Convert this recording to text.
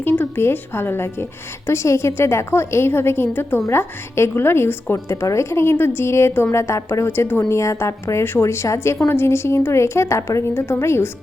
কিন্তু বেশ ভালো লাগে। তো সেই ক্ষেত্রে দেখো এইভাবে কিন্তু তোমরা এগুলোর ইউজ করতে পারো। এখানে কিন্তু জিরে তোমরা, তারপরে হচ্ছে ধনিয়া, তারপরে সরিষা, যে কোনো জিনিসই কিন্তু রেখে তারপরে কিন্তু তোমরা ইউজ।